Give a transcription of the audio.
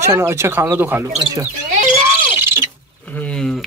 अच्छा ना, अच्छा खाना तो खा लो। अच्छा।